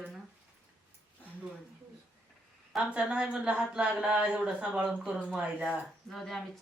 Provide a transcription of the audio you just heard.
ना. आमचा नाही म्हणलं हात लागला एवढं सांभाळून करून माईला. जाऊ दे आम्ही.